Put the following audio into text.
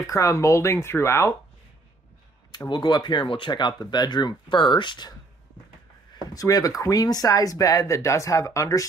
Crown molding throughout. And we'll go up here and we'll check out the bedroom first. So we have a queen size bed that does have